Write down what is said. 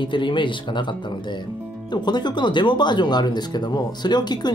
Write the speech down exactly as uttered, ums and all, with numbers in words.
いてるイメージしかなかったので、でもこの曲のデモバージョンがあるんですけども、それを聴く。